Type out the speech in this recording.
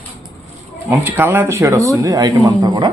మంచి కల్నేత షేడ్ వస్తుంది ఐటమ్ అంతా కూడా.